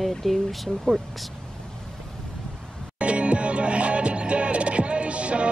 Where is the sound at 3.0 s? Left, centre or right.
Right.